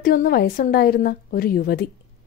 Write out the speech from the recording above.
21 വയസ്സുണ്ടായിരുന്ന ഒരു യുവതി.